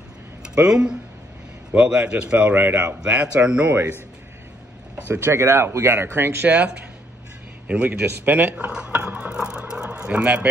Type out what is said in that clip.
Boom. Well, that just fell right out. That's our noise. So check it out. We got our crankshaft, and we can just spin it, and that